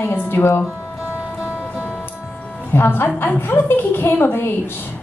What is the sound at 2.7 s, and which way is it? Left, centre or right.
A woman's voice, left.